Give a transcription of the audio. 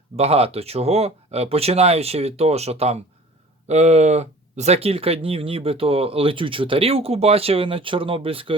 Багато чого. Починаючи від того, що там за кілька днів нібито летючу тарілку бачили над Чорнобильською.